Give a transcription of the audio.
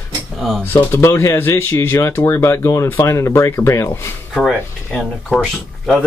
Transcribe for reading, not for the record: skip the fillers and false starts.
So if the boat has issues, you don't have to worry about going and finding a breaker panel. Correct. And of course, other